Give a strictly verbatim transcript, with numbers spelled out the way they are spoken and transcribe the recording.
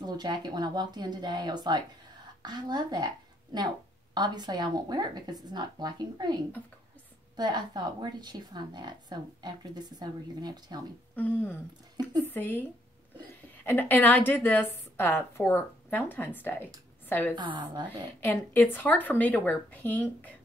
Little jacket. When I walked in today, I was like, I love that. Now, obviously I won't wear it because it's not black and green. Of course. But I thought, where did she find that? So after this is over, you're gonna have to tell me. Mm. See? And, and I did this uh, for Valentine's Day. So it's, I love it. And it's hard for me to wear pink.